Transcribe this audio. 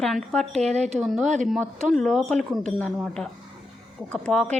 Front part ఏదైతే ఉందో అది మొత్తం లోపలికి ఉంటుంది అనమాట. ఒక పాకెట్.